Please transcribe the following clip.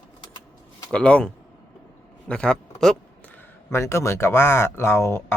กดลงนะครับปุ๊บ มันก็เหมือนกับว่าเรา